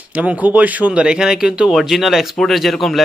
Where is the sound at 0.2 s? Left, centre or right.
Right.